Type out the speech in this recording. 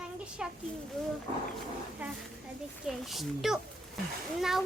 ನನಗೆ ಶಾಕಿಂಗು. ಅದಕ್ಕೆ ಇಷ್ಟು ನಾವು.